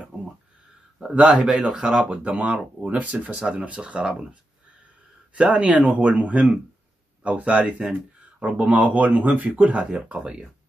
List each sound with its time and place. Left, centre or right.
1.2 s speech: centre
2.0 s speech: right
5.3 s speech: right
7.8 s speech: right
8.6 s speech: right
9.8 s speech: right